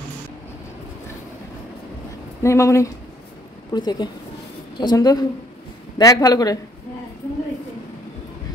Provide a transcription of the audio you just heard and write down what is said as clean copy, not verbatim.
নেই মামুনি, পুরী থেকে পছন্দ? দেখ ভালো করে।